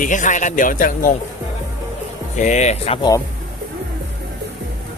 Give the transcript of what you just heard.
คล้ายๆกันเดี๋ยวจะงง โอเคครับผม